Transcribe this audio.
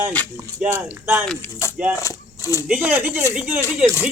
Dijan, tan, dijan. Dijan, dijan, dijan, dijan.